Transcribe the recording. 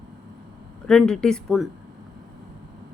2 teaspoon.